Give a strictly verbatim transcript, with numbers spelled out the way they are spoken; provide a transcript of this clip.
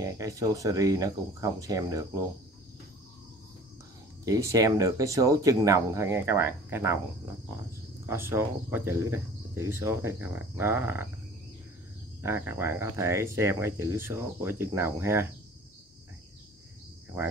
Cái số series nó cũng không xem được luôn, chỉ xem được cái số chân nòng thôi nghe các bạn. Cái nòng nó có, có số, có chữ đây, chữ số đây các bạn đó. À, các bạn có thể xem cái chữ số của chân nòng ha. Các bạn.